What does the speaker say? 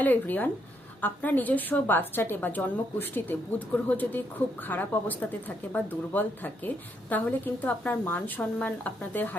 Hello everyone, আপনার নিজস্ব birth চার্টে বা জন্মকুষ্ঠিতে বুধ গ্রহ যদি খুব খারাপ অবস্থাতে থাকে বা দুর্বল থাকে, তাহলে কিন্তু আপনার মান সম্মান আপনাদের।